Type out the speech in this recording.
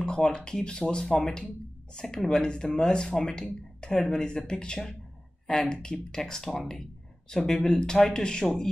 Called keep source formatting, second one is the merge formatting, third one is the picture, and keep text only. So we will try to show